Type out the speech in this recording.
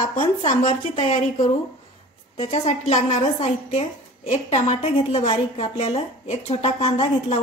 आपण सांबारची तयारी करू. त्याच्यासाठी लागणारं साहित्य, एक टमाटर घेतलं बारीक कापलेलं, एक छोटा कांदा घेतला.